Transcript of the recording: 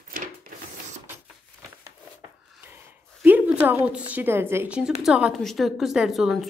Bir bucağı 32 dərəcə, ikinci bucağı 69 dərəcə olan.